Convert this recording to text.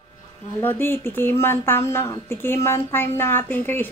Lodi, tikiman time ng ating.